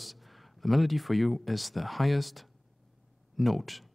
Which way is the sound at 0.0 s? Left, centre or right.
Centre.